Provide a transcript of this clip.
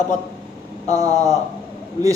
Dapat.